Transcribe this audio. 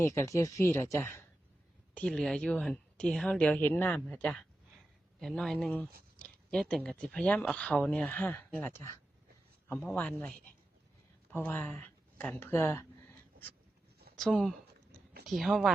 นี่ก็เจฟฟี่ละจ้ะ ที่เหลืออยู่หั่น ที่เฮาเหลียวเห็นน้ำละจ้ะ เหลือหน่อยหนึ่ง ยายตึงก็สิพยายามเอาเขาเนี่ยล่ะค่ะ นี่ล่ะจ้ะ เอามาหว่านไว้ เพราะว่ากันเพื่อซุมที่เฮาหว่าน